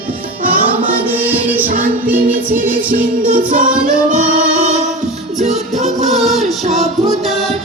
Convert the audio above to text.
আমাদের শান্তি মিছিলে সিন্ধু চলমান, যুদ্ধঘোর সভ্যতার।